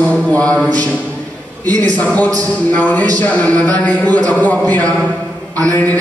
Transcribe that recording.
Wa Arusha. Hii ni support naonyesha, na nadhani huyu atakuwa pia anaendelea.